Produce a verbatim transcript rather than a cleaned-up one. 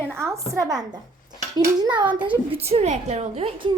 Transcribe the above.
Al, sıra bende. Birincinin avantajı bütün renkler oluyor. İkinci